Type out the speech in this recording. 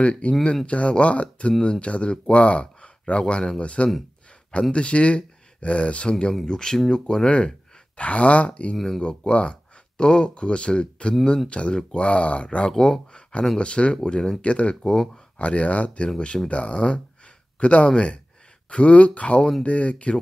읽는 자와 듣는 자들과 라고 하는 것은 반드시 성경 66권을 다 읽는 것과 또 그것을 듣는 자들과 라고 하는 것을 우리는 깨닫고 알아야 되는 것입니다. 그 다음에 그 가운데 기록.